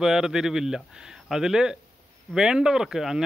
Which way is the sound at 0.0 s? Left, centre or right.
Centre.